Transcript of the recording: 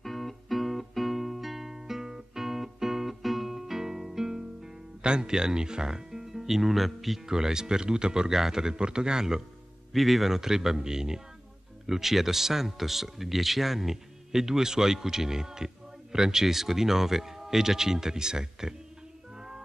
Tanti anni fa, in una piccola e sperduta borgata del Portogallo, vivevano tre bambini, Lucia dos Santos, di 10 anni, e due suoi cuginetti, Francesco di 9 e Giacinta di 7.